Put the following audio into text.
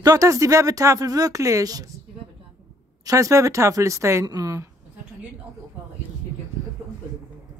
Doch, das ist die Werbetafel, wirklich. Das ist die Werbetafel. Scheiß Werbetafel ist da hinten. Das hat schon jeden Autofahrer irritiert. Die haben schon öfter Unfälle gebaut.